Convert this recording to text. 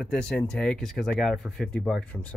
With this intake is because I got it for 50 bucks from